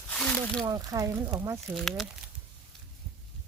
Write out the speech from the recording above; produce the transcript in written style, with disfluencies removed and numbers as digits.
มันบ่ห่วงไข่มันออกมาเฉยเลย